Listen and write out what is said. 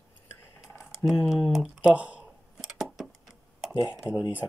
ね、メロディー。